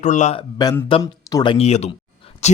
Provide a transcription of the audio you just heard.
ബന്ധം തുടങ്ങിയതും.